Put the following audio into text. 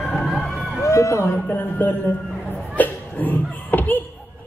ไปต่อเลยกำลังเพลินเลย นี่